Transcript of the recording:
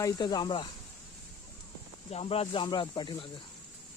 इथं जांभळा, जांभळात जांभळात पाठीमागं.